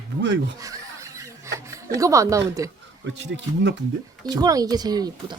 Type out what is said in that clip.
뭐야 이거? 이거만 안 나오면 돼. 지대 기분 나쁜데? 이거랑 이게 제일 이쁘다.